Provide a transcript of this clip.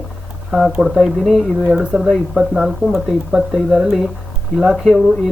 ಕೊಡ್ತಾ ಇದ್ದೀನಿ. ಇದು 2024 ಮತ್ತು 25ರಲ್ಲಿ ಇಲಾಖೆಯವರು.